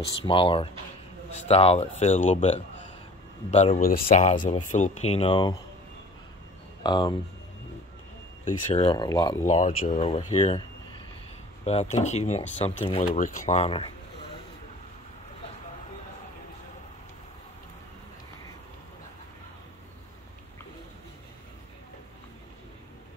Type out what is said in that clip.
Smaller style that fit a little bit better with the size of a Filipino. These here are a lot larger over here, but I think he wants something with a recliner.